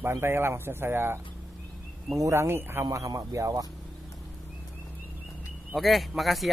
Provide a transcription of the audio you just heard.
Bantai lah, maksudnya saya mengurangi hama-hama biawak. Oke, makasih.